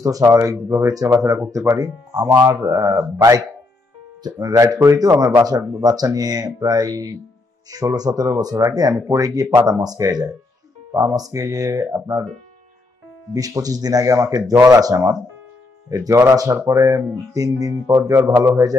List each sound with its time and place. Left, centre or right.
0.0 s speech: right
13.3 s speech: right